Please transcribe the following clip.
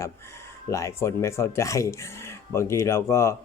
หลายคนไม่เข้าใจ บางทีเราก็